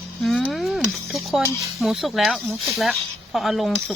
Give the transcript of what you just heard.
ทุกคนหมูสุกแล้ว หมูสุกแล้ว พอเอาลงสุก